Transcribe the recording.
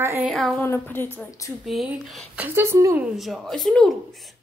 I don't want to put it like too big because it's noodles, y'all. It's noodles.